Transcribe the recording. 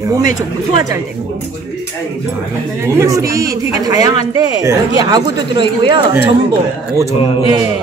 몸에 좋고 소화 잘 되고. 해물이 되게 다양한데 여기 아구도 들어있고요. 전복. 오, 전복. 예.